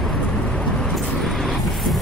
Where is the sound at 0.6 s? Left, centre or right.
Centre.